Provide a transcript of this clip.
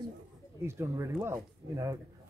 He's done really well, you know.